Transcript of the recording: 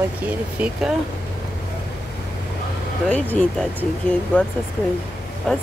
Aqui ele fica doidinho, tadinho, que ele gosta dessas coisas. Olha.